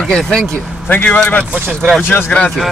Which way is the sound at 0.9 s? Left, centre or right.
Left.